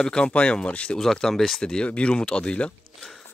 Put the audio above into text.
Bir kampanyam var işte, uzaktan besle diye, Bir Umut adıyla.